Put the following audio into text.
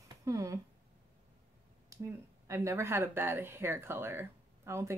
I mean, I've never had a bad hair color. I don't think.